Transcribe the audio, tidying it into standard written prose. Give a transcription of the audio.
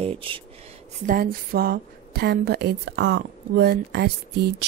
Stands for Temp is on when SDG.